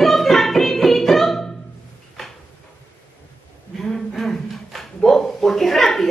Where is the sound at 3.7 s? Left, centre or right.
Centre.